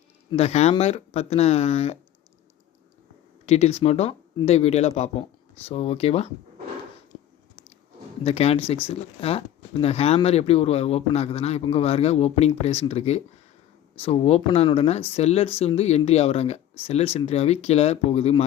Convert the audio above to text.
இந்த ஹேமர் பற்றின டீட்டெயில்ஸ் மட்டும் இந்த வீடியோவில் பார்ப்போம். ஸோ ஓகேவா? இந்த கேண்டில்ஸ்டிக்ஸில் இந்த ஹேமர் எப்படி ஒரு ஓப்பன் ஆகுதுன்னா, இப்போ இங்கே பாருங்க, ஓப்பனிங் ப்ரைஸ்ன்னு இருக்குது. ஸோ ஓப்பன் ஆன உடனே செல்லர்ஸ் வந்து என்ட்ரி ஆகுறாங்க. செல்லர்ஸ் என்ட்ரி ஆகி கீழே போகுது.